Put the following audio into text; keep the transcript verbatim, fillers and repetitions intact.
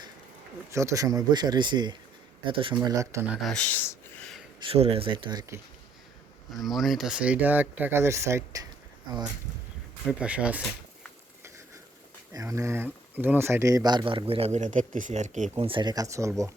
যত সময় বসে রয়েছি এত সময় লাগতো না, ঘাস সরে যাইতো আর কি। মানে মনে হইতেছে এইটা একটা কাজের সাইট, আবার ওই পাশে আছে। এখানে দোনো সাইডে বারবার ঘুরে ঘুরে দেখতেছি আর কি, কোন সাইডে কাজ চলবো।